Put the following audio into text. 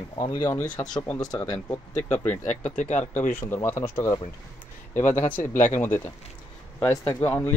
Only only 750 টাকা। দেখেন প্রত্যেকটা প্রিন্ট একটা থেকে আরেকটা বেশি সুন্দর, মাথা নষ্ট করা প্রিন্ট। এবার দেখাচ্ছি ব্ল্যাকের মধ্যে, এটা প্রাইস থাকবে অনলি।